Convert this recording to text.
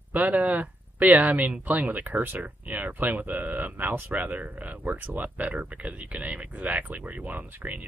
But yeah, I mean, playing with a cursor, you know, or playing with a mouse rather, works a lot better because you can aim exactly where you want on the screen. You